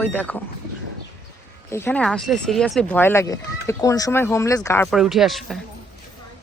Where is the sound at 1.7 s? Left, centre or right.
Centre.